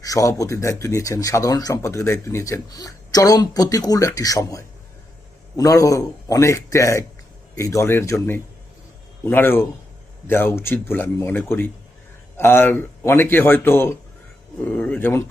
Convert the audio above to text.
সভাপতির দায়িত্ব নিয়েছেন, সাধারণ সম্পাদকের দায়িত্ব নিয়েছেন। চরম প্রতিকূল একটি সময়, ওনারও অনেক ত্যাগ এই দলের জন্যে, ওনারও দেওয়া উচিত বলে আমি মনে করি। আর অনেকে হয়তো যেমন।